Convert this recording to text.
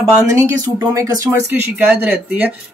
बांधनी के सूटों में कस्टमर्स की शिकायत रहती है।